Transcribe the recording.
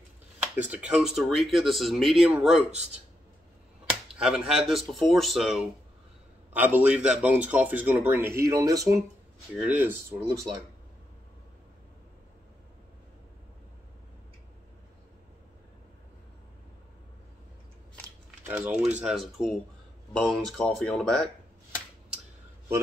It's the Costa Rica. This is medium roast. Haven't had this before, so I believe that Bones Coffee is going to bring the heat on this one. Here it is. That's what it looks like. As always, has a cool Bones Coffee on the back. But